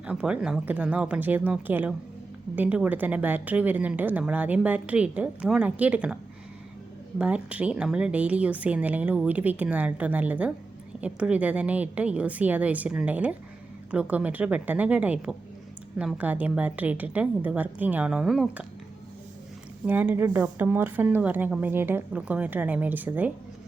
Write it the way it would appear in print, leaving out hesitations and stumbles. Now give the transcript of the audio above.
അപ്പോൾ നമുക്കിതൊന്ന് ഓപ്പൺ ചെയ്ത് നോക്കിയാലോ. ഇതിൻ്റെ കൂടെ തന്നെ ബാറ്ററി വരുന്നുണ്ട്. നമ്മളാദ്യം ബാറ്ററി ഇട്ട് ഇത് ഓണാക്കി എടുക്കണം. ബാറ്ററി നമ്മൾ ഡെയിലി യൂസ് ചെയ്യുന്നില്ലെങ്കിൽ ഊരി വയ്ക്കുന്നതാണ് കേട്ടോ നല്ലത്. എപ്പോഴും ഇതേ തന്നെ ഇട്ട് യൂസ് ചെയ്യാതെ വെച്ചിട്ടുണ്ടെങ്കിൽ ഗ്ലൂക്കോമീറ്റർ പെട്ടെന്ന് കേടായിപ്പോവും. നമുക്കാദ്യം ബാറ്ററി ഇട്ടിട്ട് ഇത് വർക്കിംഗ് ആണോ എന്ന് നോക്കാം. ഞാനൊരു ഡോക്ടർ മോർഫൻ എന്ന് പറഞ്ഞ കമ്പനിയുടെ ഗ്ലൂക്കോമീറ്ററാണ് മേടിച്ചത്.